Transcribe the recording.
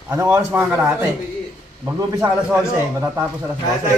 Anong oras mga kalahati? Mag-umpisa alas 11, matatapos alas 12.